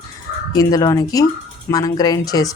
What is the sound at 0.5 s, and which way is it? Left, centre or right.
Speech, centre.